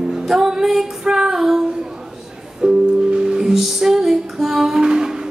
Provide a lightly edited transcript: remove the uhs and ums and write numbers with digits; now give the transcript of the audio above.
Don't make frowns, you silly clown.